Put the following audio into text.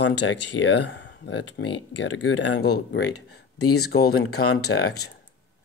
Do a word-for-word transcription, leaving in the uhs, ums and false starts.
Contact here, let me get a good angle, great. These golden contact.